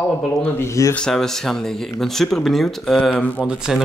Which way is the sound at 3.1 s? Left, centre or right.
Centre.